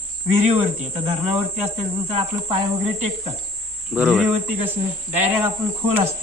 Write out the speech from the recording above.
विहिरीवरती, आता धरणावरती असल्यानंतर आपलं पाय वगैरे टेकतात. विहिरीवरती कसं डायरेक्ट आपण खोल असते.